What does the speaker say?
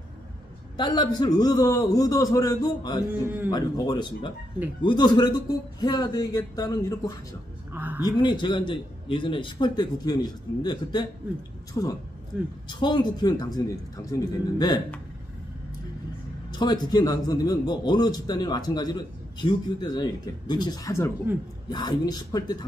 달러 빚을 얻어서라도, 아, 좀 말이 버거렸습니다. 네. 얻어서라도 꼭 해야 되겠다는 일을 꼭 하셔. 아. 이분이 제가 이제 예전에 18대 국회의원이셨는데 그때 초선 처음 국회의원 당선이 됐는데 처음에 국회의원 당선되면 뭐 어느 집단이나 마찬가지로 기웃기웃대잖아요. 이렇게 눈치 살살 보고 야, 이분이 18대